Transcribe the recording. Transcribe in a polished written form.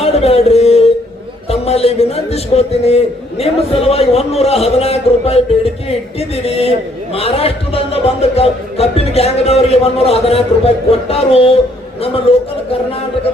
ಮಾಡಬೇಡ್ರಿ. ತಮ್ಮಲ್ಲಿ ವಿನಂತಿಸ್ಕೋತೀನಿ. ನಿಮ್ಮ ಸಲುವಾಗಿ 114 ರೂಪಾಯಿ ಬೇಡಿಕೆ ಇಟ್ಟಿದ್ದೀವಿ. ಮಹಾರಾಷ್ಟ್ರದಿಂದ ಬಂದ ಕಬ್ಬಿನ ಗ್ಯಾಂಗ್ದವರಿಗೆ 114 ರೂಪಾಯಿ ಕೊಟ್ಟಾರು. ನಮ್ಮ ಲೋಕಲ್ ಕರ್ನಾಟಕದ.